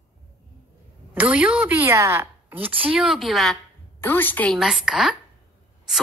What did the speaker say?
土曜日や日曜日はどうしていますか？